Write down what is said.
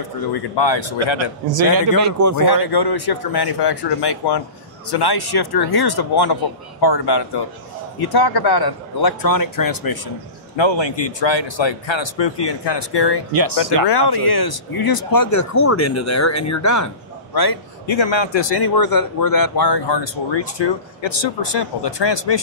Shifter that we could buy, so we had to So you had to make one for it. We had to go to a shifter manufacturer to make one. It's a nice shifter. Here's the wonderful part about it, though. You talk about an electronic transmission, no linkage, right? It's like kind of spooky and kind of scary. Yes. But the reality is, you just plug the cord into there and you're done, right? You can mount this anywhere where that wiring harness will reach to. It's super simple. The transmission